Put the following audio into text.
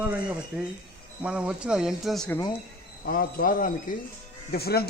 కాబట్టి మనం వచ్చిన ఎంట్రన్స్ను ఆ ద్వారానికి డిఫరెంట్.